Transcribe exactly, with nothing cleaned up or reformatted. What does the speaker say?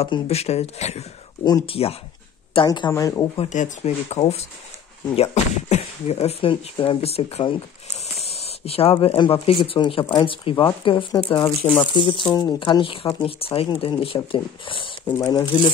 Bestellt. Und ja, danke an meinen Opa, der hat es mir gekauft. Ja, wir öffnen. Ich bin ein bisschen krank. Ich habe Mbappé gezogen. Ich habe eins privat geöffnet, da habe ich Mbappé gezogen. Den kann ich gerade nicht zeigen, denn ich habe den in meiner Hülle.